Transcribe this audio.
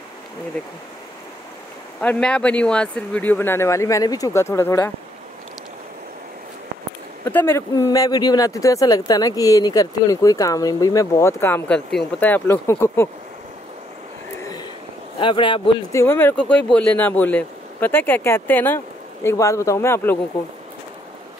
ये देखो, और मैं बनी हूँ आज सिर्फ वीडियो बनाने वाली। मैंने भी चुगा थोड़ा थोड़ा। पता है मैं वीडियो बनाती तो ऐसा लगता है ना कि ये नहीं करती हूँ कोई काम नहीं, भाई मैं बहुत काम करती हूँ, पता है आप लोगों को। अपने आप बोलती हूँ मैं, मेरे को कोई बोले ना बोले। पता है क्या कहते हैं ना, एक बात बताऊँ मैं आप लोगों को।